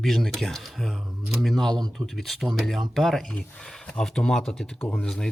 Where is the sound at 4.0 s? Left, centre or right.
Centre.